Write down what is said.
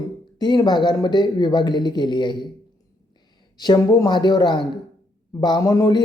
तीन भागांमध्ये विभागलेली केली आहे. शंभू महादेव रांग, बामणोली.